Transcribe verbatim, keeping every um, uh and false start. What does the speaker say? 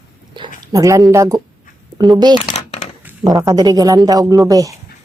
Naglandag lubi. Bara ka diri galanda og lubi.